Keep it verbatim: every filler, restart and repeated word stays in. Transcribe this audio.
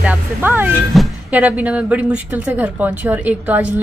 आपसे, बाय। यार अभी ना मैं बड़ी मुश्किल से घर पहुंची और एक तो आज।